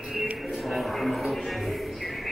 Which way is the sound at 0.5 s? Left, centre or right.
Centre.